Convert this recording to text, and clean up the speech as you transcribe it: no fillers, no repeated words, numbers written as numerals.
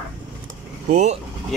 Bu.